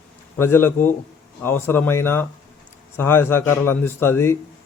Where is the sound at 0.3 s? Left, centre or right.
Centre.